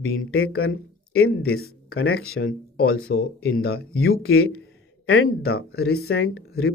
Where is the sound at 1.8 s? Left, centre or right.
Left.